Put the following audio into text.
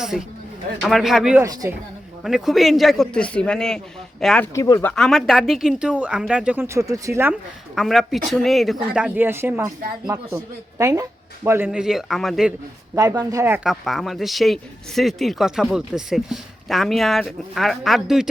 আমার ভাবিও আসছে, মানে খুবই এনজয় করতেছি। মানে আর কি বলবো, আমার দাদি কিন্তু আমরা যখন ছোট ছিলাম আমরা পিছনে এরকম দাদি আসে মারতো, তাই না বলেন? এই যে আমাদের গাইবান্ধার এক আপা আমাদের সেই স্মৃতির কথা বলতেছে। তা আমি আর আর আর দুইটা।